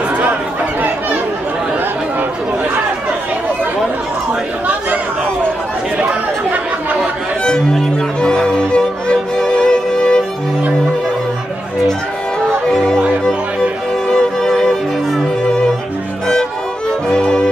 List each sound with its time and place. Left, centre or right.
5.9 s chatter: right
8.2 s music: centre
12.6 s music: centre
14.1 s music: centre
17.1 s music: centre